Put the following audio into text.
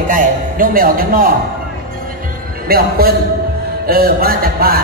ໃກ້ໆ ໂຍມແມ່ອອກຫຍັງນໍ? ແມ່ອອກເปิ้ນ ມາຈາກບ້າ